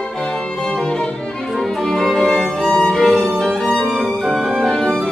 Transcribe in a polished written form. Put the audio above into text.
(no speech)